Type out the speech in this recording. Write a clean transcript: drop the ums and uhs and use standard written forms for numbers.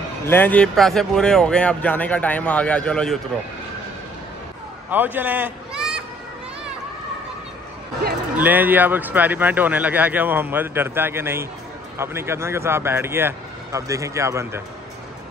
लें जी, पैसे पूरे हो गए, अब जाने का टाइम आ गया। चलो जी उतरो, आओ चलें। लें जी, अब एक्सपेरिमेंट होने लगा है कि मोहम्मद डरता है कि नहीं। अपनी कज़न के साथ बैठ गया है, अब देखें क्या बनता है।